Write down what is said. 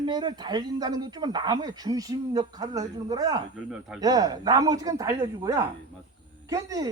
열매를 달린다는 게 좀 나무의 중심 역할을 해주는 거야. 열매를 달려. 예, 나머지는 달려주고야. 예, 맞습니다. 근데.